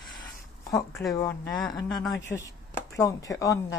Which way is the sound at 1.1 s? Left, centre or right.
Centre.